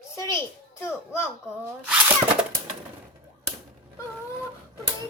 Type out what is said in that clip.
3, 2, 1, go!